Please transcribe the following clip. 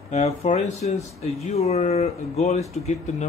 For instance, your goal is to get the